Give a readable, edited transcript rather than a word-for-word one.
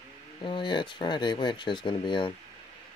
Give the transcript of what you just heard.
Oh yeah, it's Friday. Wancho's going to be on.